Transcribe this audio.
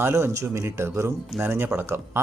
4-5 minute വെറും നനഞ്ഞ പടക്കം. ആ